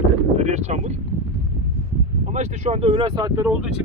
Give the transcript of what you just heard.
Her yer çamur. Ama işte şu anda öğlen saatleri olduğu için.